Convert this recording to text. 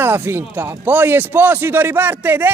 La finta, poi Esposito riparte.